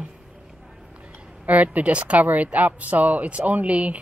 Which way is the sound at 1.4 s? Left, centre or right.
Right.